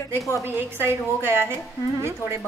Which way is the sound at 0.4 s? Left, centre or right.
Right.